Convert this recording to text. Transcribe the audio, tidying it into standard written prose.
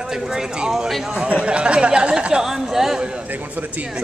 Take one for the team, buddy. Okay, y'all lift your arms up. Take one for the team.